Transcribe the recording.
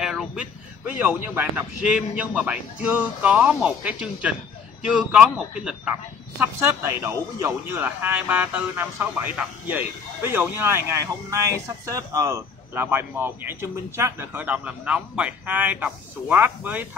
Aerobic. Ví dụ như bạn tập gym nhưng mà bạn chưa có một cái chương trình, chưa có một cái lịch tập sắp xếp đầy đủ, ví dụ như là 2, 3, 4, 5, 6, 7 tập gì. Ví dụ như là ngày hôm nay sắp xếp là bài 1 nhảy jumping jack để khởi động làm nóng, bài 2 tập squat với.